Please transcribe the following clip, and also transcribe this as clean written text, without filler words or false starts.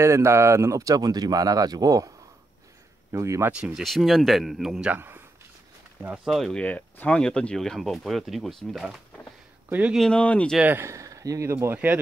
된다는 업자분들이 많아가지고 여기 마침 이제 10년 된 농장 와서 여기 상황이 어떤지 여기 한번 보여드리고 있습니다. 여기는 이제 여기도 뭐 해야 될.